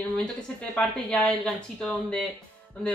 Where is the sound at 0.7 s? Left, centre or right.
Centre.